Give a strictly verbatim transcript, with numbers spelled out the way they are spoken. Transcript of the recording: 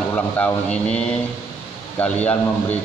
Ulang tahun ini kalian memberi.